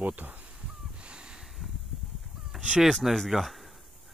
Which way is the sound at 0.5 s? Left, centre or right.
Right.